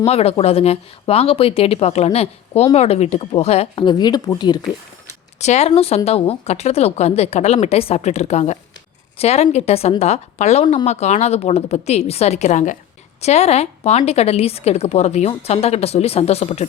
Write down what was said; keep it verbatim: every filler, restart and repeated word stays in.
சும்மா விடக்கூடாதுங்க, வாங்க போய் தேடி பார்க்கலான்னு கோமலோட வீட்டுக்கு போக அங்கே வீடு பூட்டி இருக்கு. சேரனும் சந்தாவும் கட்டடத்தில் உட்காந்து கடலை மிட்டாய் சாப்பிட்டுட்டு இருக்காங்க. சேரன் கிட்ட சந்தா பல்லவன் அம்மா காணாது போனதை பற்றி விசாரிக்கிறாங்க. சேரன் பாண்டி கடை லீஸுக்கு எடுக்க போகிறதையும் சந்தா கிட்ட சொல்லி சந்தோஷப்பட்டு.